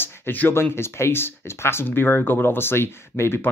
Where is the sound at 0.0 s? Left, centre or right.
Left.